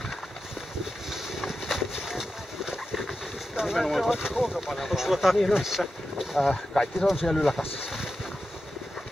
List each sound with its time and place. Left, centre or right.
1.7 s boat: centre
3.8 s speech: centre
6.4 s speech: centre
7.8 s boat: centre